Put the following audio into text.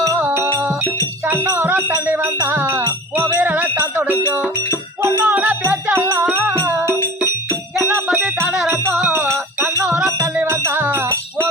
கண்ணோர தண்ணி வந்தா உன் வீரலை தான் துடைக்கும். உன்னோட பேச்செல்லாம் என்ன பத்தி தானே இருக்கும். கண்ணோர தண்ணி வந்தா.